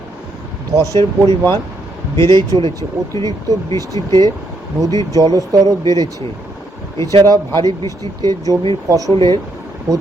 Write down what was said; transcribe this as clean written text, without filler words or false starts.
ধসের পরিমাণ বেড়েই চলেছে। অতিরিক্ত বৃষ্টিতে নদীর জলস্তরও বেড়েছে। এছাড়া ভারী বৃষ্টিতে জমির ফসলের।